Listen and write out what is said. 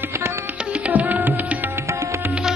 (no speech)